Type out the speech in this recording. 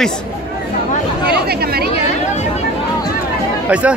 Eres de Camarilla, ¿eh? Ahí está.